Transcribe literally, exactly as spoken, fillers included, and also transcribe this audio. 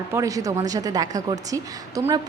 তারপর এসে তোমাদের সাথে দেখা করছি। তোমরা।